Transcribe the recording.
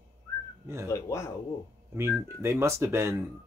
Yeah. Like, wow, whoa. I mean, they must have been.